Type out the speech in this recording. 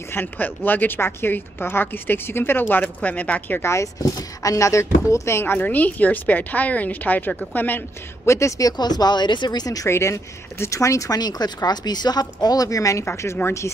You can put luggage back here, you can put hockey sticks, you can fit a lot of equipment back here, guys. Another cool thing underneath your spare tire and your TireTek equipment with this vehicle as well, it is a recent trade-in. It's a 2020 Eclipse Cross, but you still have all of your manufacturer's warranty.